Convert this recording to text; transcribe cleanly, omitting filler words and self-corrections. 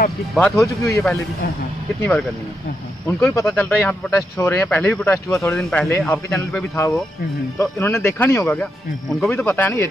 आपकी? बात हो चुकी हुई है पहले भी, कितनी बार करनी है? उनको भी पता चल रहा है यहाँ पे प्रोटेस्ट हो रहे हैं, पहले भी प्रोटेस्ट हुआ थोड़े दिन पहले, आपके चैनल पे भी था वो, तो इन्होंने देखा नहीं होगा क्या? उनको भी तो पता है ना ये।